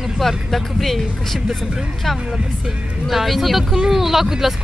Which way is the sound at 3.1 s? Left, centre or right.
Centre.